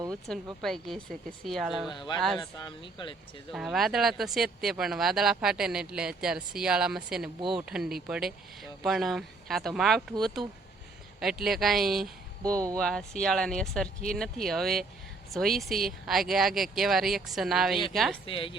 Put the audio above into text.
ઉત્સન પપ્પાએ કહે છે કે શિયાળા વાદળા તો આમ નીકળે જ છે જો. હા, વાદળા તો છે જ તે, પણ વાદળા ફાટે ને એટલે અત્યારે શિયાળામાં છે ને બહુ ઠંડી પડે. પણ આ તો માવઠું હતું એટલે કાંઈ બહુ આ શિયાળાની અસર થઈ નથી. હવે જોઈ છી આગે આગે કેવા રિએક્શન આવે ઈ કા. તે હજી.